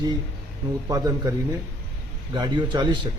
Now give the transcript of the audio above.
ઉત્પાદન કરીને ગાડીઓ ચાલી શકે.